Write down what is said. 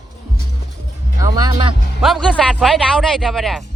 เอามา มา ว่ามันคือสาดสอยดาวได้แต่ปะเนี่ย